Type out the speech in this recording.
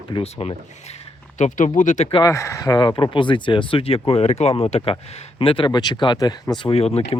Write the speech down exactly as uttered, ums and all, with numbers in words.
Плюс вони. Тобто буде така е, пропозиція, суть якої рекламна така: не треба чекати на свою однокімнатну.